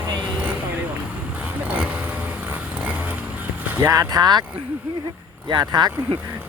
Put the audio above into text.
อย่าทัก อย่าทัก